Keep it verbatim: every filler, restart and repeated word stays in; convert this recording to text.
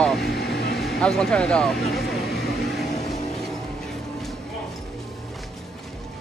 Off. I was gonna turn it off.